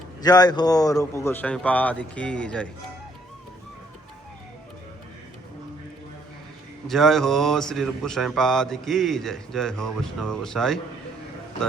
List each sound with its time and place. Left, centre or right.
0.2 s speech: centre
6.8 s speech: centre